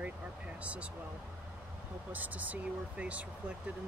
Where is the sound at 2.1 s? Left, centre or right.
Centre.